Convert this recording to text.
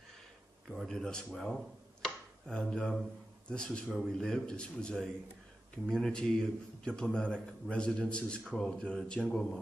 Guarded us well. And this was where we lived. This was a community of diplomatic residences called Jianguomen.